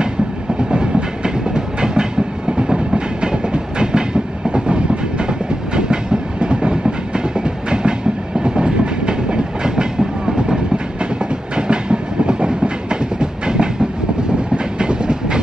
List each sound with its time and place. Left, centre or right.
0.7 s train: right
11.5 s train: right
14.8 s train: right